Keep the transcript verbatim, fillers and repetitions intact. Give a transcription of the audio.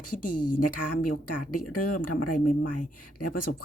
ที่ดีนะคะ มีโอกาสได้เริ่มทำอะไรใหม่ ๆ และประสบ